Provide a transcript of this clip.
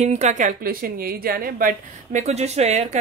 इनका कैलकुलेशन यही जाने, बट मेरे को जो शेयर।